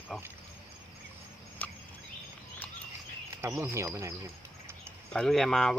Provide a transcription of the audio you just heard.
เอา ผักบุ้งเหี่ยวไปไหนไม่รู้ ไปรู้ยายมา